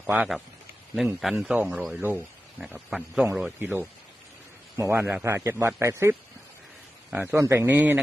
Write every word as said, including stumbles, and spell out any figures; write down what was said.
กว่ากับหนึ่งตันสองร้อยโลนะครับพันสองร้อยกิโล เมื่อวานราคาเจ็ดบาทแปดสิบ ส่วนแปลงนี้นะ